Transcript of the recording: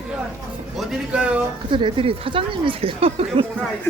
뭐 드릴까요? 그들 애들이 사장님이세요.